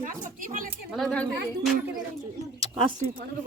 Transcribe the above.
আসছি।